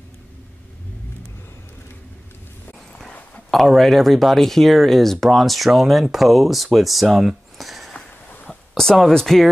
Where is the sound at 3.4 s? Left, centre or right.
Centre.